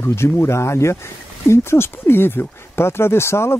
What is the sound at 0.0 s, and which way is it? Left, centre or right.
Speech, left.